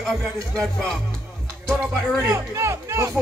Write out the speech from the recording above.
Up on this platform. Turn up at the ready.